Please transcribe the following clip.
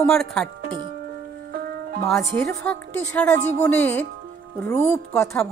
তোমার খাটটি, মাঝের ফাঁকটি সারা জীবনের রূপ কথা।